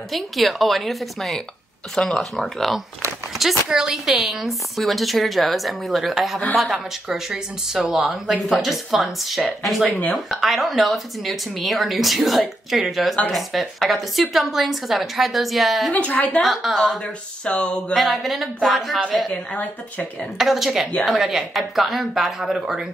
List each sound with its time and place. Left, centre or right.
0.1 s speech: centre
15.9 s speech: left
16.7 s speech: centre
17.9 s speech: centre
19.3 s speech: left
20.3 s speech: centre